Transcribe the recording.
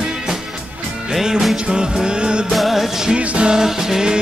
They reach for her, but she's not.